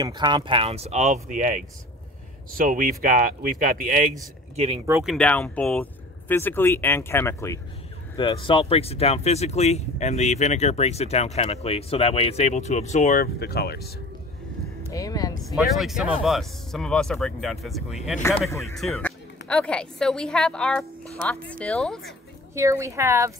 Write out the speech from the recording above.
Compounds of the eggs. So we've got the eggs getting broken down both physically and chemically. The salt breaks it down physically and the vinegar breaks it down chemically, so that way it's able to absorb the colors. Amen. Much like some of us. Some of us are breaking down physically and chemically too. Okay, so we have our pots filled. Here we have